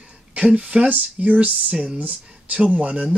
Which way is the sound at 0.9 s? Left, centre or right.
Right.